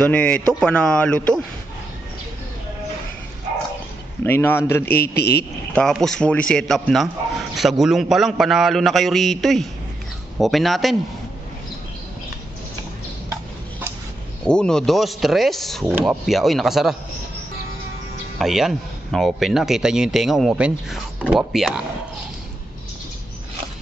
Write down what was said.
Nito, panalo to. 988. Tapos fully set up na. Sa gulong pa lang, panalo na kayo rito eh. Open natin. 1, 2, 3. Wapya. Uy, nakasara. Ayan. Na-open na. Kita nyo yung tenga, umopen. Wapya.